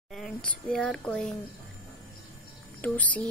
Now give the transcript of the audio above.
Friends, we are going to see.